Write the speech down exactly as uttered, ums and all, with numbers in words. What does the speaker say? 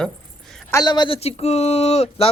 आला माझा चिकू.